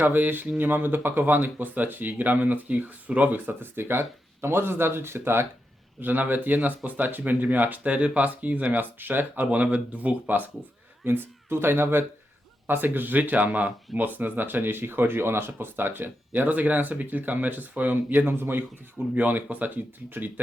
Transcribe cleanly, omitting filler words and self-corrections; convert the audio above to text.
Ciekawe, jeśli nie mamy dopakowanych postaci i gramy na takich surowych statystykach, to może zdarzyć się tak, że nawet jedna z postaci będzie miała cztery paski zamiast trzech albo nawet dwóch pasków. Więc tutaj nawet pasek życia ma mocne znaczenie, jeśli chodzi o nasze postacie. Ja rozegrałem sobie kilka meczy swoją, jedną z moich takich ulubionych postaci, czyli